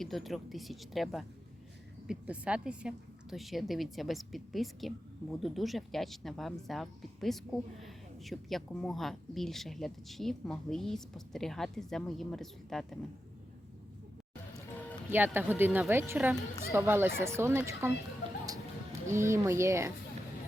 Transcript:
До 3000 треба підписатися. Хто ще дивиться без підписки, буду дуже вдячна вам за підписку, щоб якомога більше глядачів могли спостерігати за моїми результатами. 5-та година вечора, сховалося сонечком, і моє